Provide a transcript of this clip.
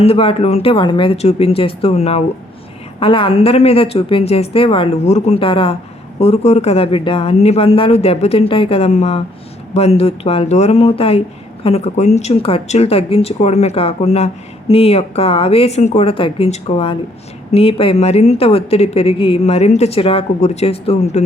అందుబాటులో ఉంటే వాళ్ళ మీద చూపించేస్తూ ఉన్నావు. అలా అందరి మీద చూపించేస్తే వాళ్ళు ఊరుకుంటారా? ఊరుకోరు కదా బిడ్డ. అన్ని బంధాలు దెబ్బతింటాయి కదమ్మా. బంధుత్వాలు దూరం అవుతాయి. కనుక కొంచెం ఖర్చులు తగ్గించుకోవడమే కాకుండా నీ యొక్క ఆవేశం కూడా తగ్గించుకోవాలి. నీపై మరింత ఒత్తిడి పెరిగి మరింత చిరాకు గురిచేస్తూ ఉంటుంది.